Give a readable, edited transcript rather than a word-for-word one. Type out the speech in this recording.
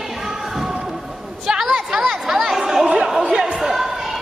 Шалац, шалац, шалац.